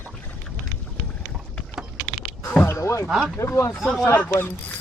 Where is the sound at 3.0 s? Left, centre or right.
Centre.